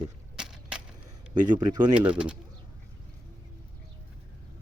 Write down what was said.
Biju pripio nila biru.